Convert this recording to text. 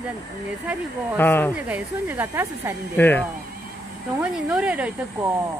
4살이고 손녀가 5살인데요. 예. 동원이 노래를 듣고.